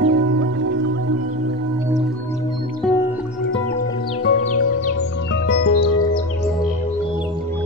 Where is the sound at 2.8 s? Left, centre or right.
Centre.